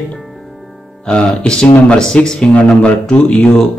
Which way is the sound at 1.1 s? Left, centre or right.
Centre.